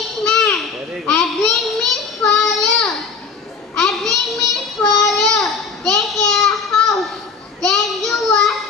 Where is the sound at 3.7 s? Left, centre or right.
Centre.